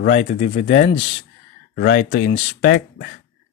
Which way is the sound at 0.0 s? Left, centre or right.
Left.